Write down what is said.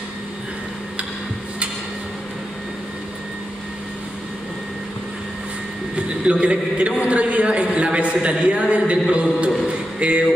Lo que les queremos mostrar hoy día es la versatilidad del producto.